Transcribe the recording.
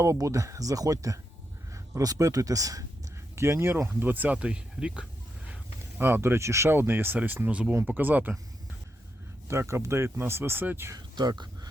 Буде, заходьте, розпитуйтесь. Kia Niro, 20 рік. А, до речі, ще одне є сервісне, забув вам показати. Так, апдейт у нас висить. Так.